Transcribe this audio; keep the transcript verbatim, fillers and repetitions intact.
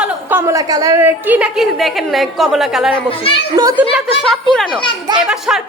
কমলা কালারের কি না কি দেখেন না, কমলা কালারের বকশিস। নতুন না তো, সব পুরানো। এবার সরকার।